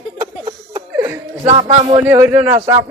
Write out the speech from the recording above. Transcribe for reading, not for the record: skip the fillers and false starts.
সাপা মনে হইল না, সাপা।